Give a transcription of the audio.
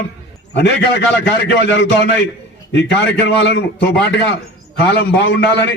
అనేక రకాల కార్యక్రమాలు జరుగుతూ ఉన్నాయి. ఈ కార్యక్రమాలతో పాటుగా కాలం బాగుండాలని.